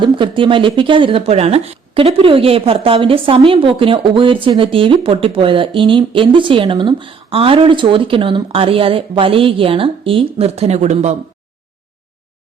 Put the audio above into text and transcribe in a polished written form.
അതും കൃത്യമായി ലഭിക്കാതിരുന്നപ്പോഴാണ് കിടപ്പ് രോഗിയായ ഭർത്താവിന്റെ സമയം പോക്കിന് ഉപകരിച്ചിരുന്ന TV പൊട്ടിപ്പോയത്. ഇനിയും എന്തു ചെയ്യണമെന്നും ആരോട് ചോദിക്കണമെന്നും അറിയാതെ വലയുകയാണ് ഈ നിർധന കുടുംബം.